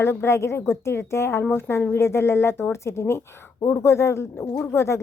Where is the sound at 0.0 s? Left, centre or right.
Left.